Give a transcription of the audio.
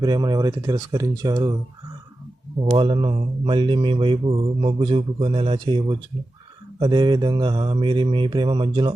ప్రేమను ఎవరైతే తిరస్కరించారో వాళ్ళను మళ్ళీ మీ వైపు మొగ్గు చూపుకునేలా చేయవచ్చు. అదేవిధంగా మీరు మీ ప్రేమ మధ్యలో.